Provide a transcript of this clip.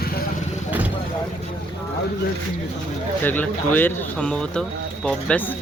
এগুলো টু এর সম্ভবত পপ ব্যাস।